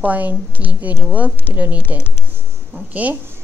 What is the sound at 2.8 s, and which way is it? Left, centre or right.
Speech, right.